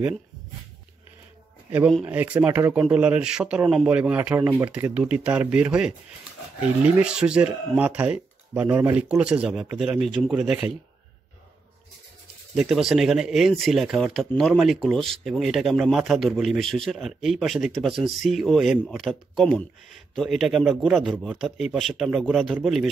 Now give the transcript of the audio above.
এবং XM18 কন্ট্রোলারের 17 নম্বর এবং 18 নম্বর থেকে দুটি তার বের হয়ে এই লিমিট সুইচের মাথায় বা নর্মালি ক্লোজে যাবে। আপনাদের আমি জুম করে দেখাই। দেখতে পাচ্ছেন এখানে NC লেখা, অর্থাৎ নর্মালি ক্লোজ, এবং এটাকে আমরা মাথা ধরবো লিমিট সুইচের। আর এই পাশে দেখতে পাচ্ছেন COM অর্থাৎ কমন, তো এটাকে আমরা গোড়া ধরবো, অর্থাৎ এই পাশেরটা আমরা গোড়া ধরবো লিমিট।